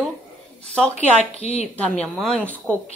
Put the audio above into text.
Só que aqui da minha mãe, uns coquinhos.